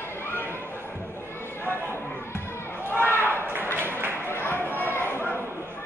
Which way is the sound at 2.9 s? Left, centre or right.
Left.